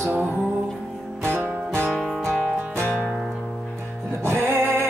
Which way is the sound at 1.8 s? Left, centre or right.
Centre.